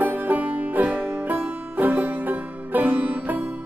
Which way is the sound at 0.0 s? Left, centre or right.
Right.